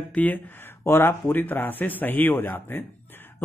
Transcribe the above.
लगती है और आप पूरी तरह से सही हो जाते हैं।